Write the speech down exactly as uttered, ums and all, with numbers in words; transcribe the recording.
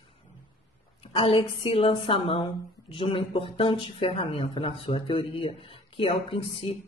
Alexy lança mão de uma importante ferramenta na sua teoria, que é o princípio.